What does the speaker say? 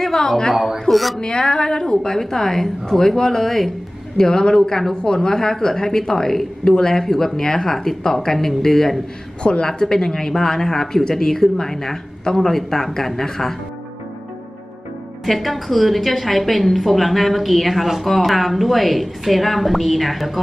ไม่บอกไงถูแบบเนี้ยให้เราถูไปพี่ต่อยถูให้ทั่วเลย เดี๋ยวเรามาดูกันทุกคนว่าถ้าเกิดให้พี่ต่อยดูแลผิวแบบนี้ค่ะ ติดต่อกัน1 เดือน ผลลัพธ์จะเป็นยังไงบ้างนะคะ ผิวจะดีขึ้นไหมนะ ต้องรอติดตามกันนะคะ เซตกลางคืนนี่จะใช้เป็นโฟมล้างหน้าเมื่อกี้นะคะแล้วก็ตามด้วยเซรั่มอันนี้นะแล้วก็